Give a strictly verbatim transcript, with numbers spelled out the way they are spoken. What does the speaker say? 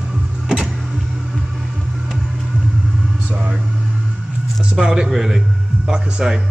So that's about it really. Like I say,